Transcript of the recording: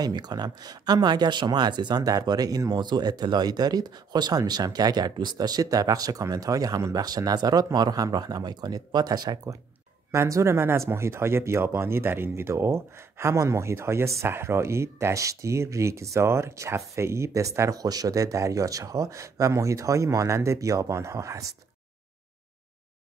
می‌کنم. اما اگر شما عزیزان درباره این موضوع اطلاعی دارید، خوشحال می‌شم که اگر دوست داشتید در بخش کامنت ها یا همون بخش نظرات ما رو هم راهنمایی کنید. با تشکر. منظور من از محیط های بیابانی در این ویدئو همان محیط های صحرایی، دشتی، ریگزار، کفه‌ای، بستر خشک شده دریاچه ها و محیط های مانند بیابان ها هست.